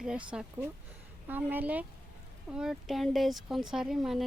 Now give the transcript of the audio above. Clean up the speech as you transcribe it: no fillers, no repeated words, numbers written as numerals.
ಸಾಕು. ಆಮೇಲೆ 10 ಡೇಸ್ಗೊಂದು ಸಾರಿ ಮನೆ.